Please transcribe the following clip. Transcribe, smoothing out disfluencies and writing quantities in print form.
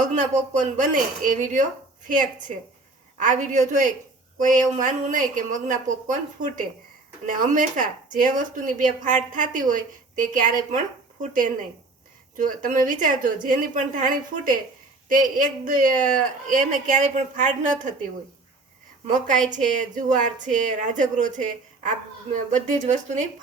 મગના પોપકોર્ન બને એ video fake છે. આ વિડીયો જોઈ કોઈ એવું માનવું નહીં કે મગના પોપકોર્ન ફૂટે. અને હંમેશા જે વસ્તુની બે ફાટ થતી હોય તે ક્યારે પણ ફૂટે નહીં. જો તમે વિચારજો, જેની પણ ધાણી ફૂટે તે એને ક્યારેય પણ ફાટ ન થતી હોય. મકાઈ છે, જુવાર છે, રાજગરો છે, આ બધી જ વસ્તુની.